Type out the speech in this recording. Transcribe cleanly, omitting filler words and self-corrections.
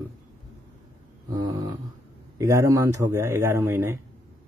11 month हो गया, 11 महीने।